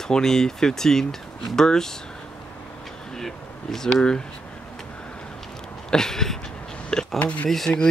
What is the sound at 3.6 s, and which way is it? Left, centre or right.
Speech, centre.